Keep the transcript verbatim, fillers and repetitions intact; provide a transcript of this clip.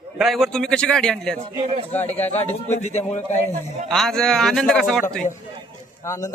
Driver, तुम्ही कशी गाडी आणली आज? गाडी काय, गाडीच पडली, त्यामुळे काय. आज आनंद कसा वाटतोय? आनंद.